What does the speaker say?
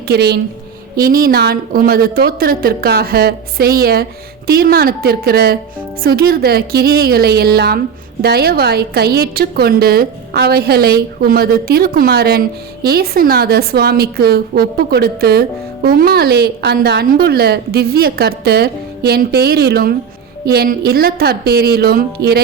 இருக்கிறேன். இனி நான் உமது தோத்திரத்திற்காக செய்ய தீர்மானித்திருக்கிற சுகிர்த கிரியைகளை எல்லாம் தயவாய் கையேற்று கொண்டு அவைகளை உமது திருக்குமாரன் இயேசுநாத சுவாமிக்கு ஒப்பு கொடுத்து உம்மாலே அந்த அன்புள்ள திவ்ய கர்த்தர் என் பேரிலும் என் இல்லத்தார் பேரிலும்.